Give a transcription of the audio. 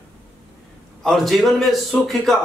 और जीवन में सुख का